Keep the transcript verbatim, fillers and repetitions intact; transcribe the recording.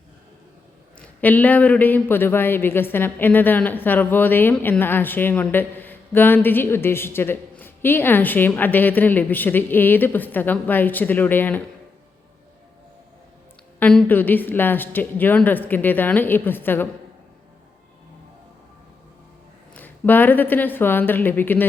എല്ലാവരുടെയും പൊതുവായ വികസനം എന്നതാണ് സർവോദയം എന്ന ആശയം കൊണ്ട് ഗാന്ധിജി ഉദ്ദേശിച്ചത്. ഈ ആശയം അദ്ദേഹത്തിന് ലഭിച്ചത് ഏത് പുസ്തകം വായിച്ചതിലൂടെയാണ്? Unto this last, John റസ്കിന്റേതാണ് ഈ പുസ്തകം. ഭാരതത്തിന് സ്വാതന്ത്ര്യം ലഭിക്കുന്ന.